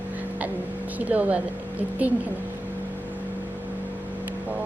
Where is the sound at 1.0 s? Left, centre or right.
Right.